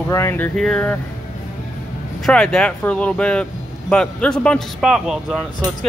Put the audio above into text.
Grinder here. Tried that for a little bit, but there's a bunch of spot welds on it, so it's